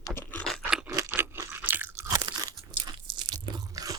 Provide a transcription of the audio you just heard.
(no speech)